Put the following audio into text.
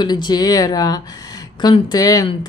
Leggera, contenta.